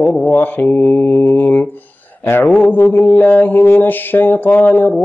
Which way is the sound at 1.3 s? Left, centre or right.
Left.